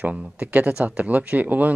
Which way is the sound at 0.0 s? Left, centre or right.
Right.